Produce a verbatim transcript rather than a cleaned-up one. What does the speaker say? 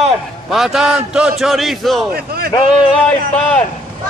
Pa' tanto chorizo. No hay pan.